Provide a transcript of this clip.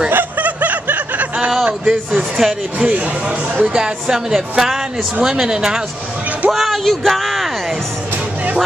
Oh, this is Teddy P. We got some of the finest women in the house. Where are you guys? Where